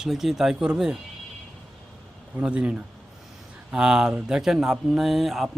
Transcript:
আসলে কি তাই করবে? কোনোদিনই না। আর দেখেন, আপনি।